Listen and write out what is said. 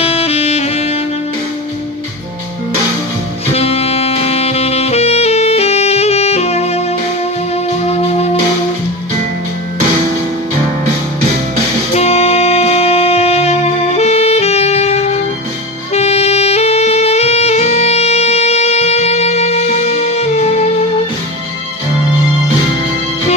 (no speech)